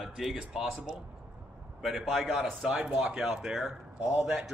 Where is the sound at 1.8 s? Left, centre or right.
Centre.